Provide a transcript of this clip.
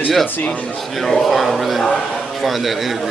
Yeah, I'm trying to really find that energy.